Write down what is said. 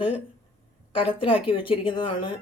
കലത്തിലാക്കി വെച്ചിരിക്കുന്നതാണ്.